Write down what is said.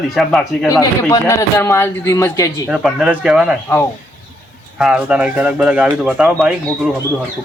હિસાબ માગશે કે લાવજે એમ કે પૈસા. 15,000માં હાલ દીધું એમ જ કહેજે. એટલે 15 જ કહેવાના. હવ. હા, તો તને ગરક બરક આવી તો બતાવો બાઈક, હું પેલું બધું હરખું.